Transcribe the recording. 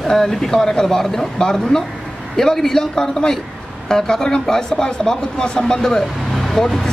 ලිපි කවරයක් අද බාර දුන්නා. ඒ වගේම ඊළඟ කාරණා තමයි කතරගම ප්‍රාදේශීය සභාවේ සභාපතිතුමා සම්බන්ධව කෝටි.